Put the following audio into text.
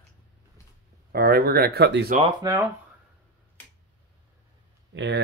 All right, we're gonna cut these off now. And